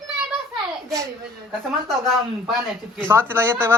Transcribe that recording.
कसं म्हणतो गाव पाण्यात चिपके. स्वातीला येत.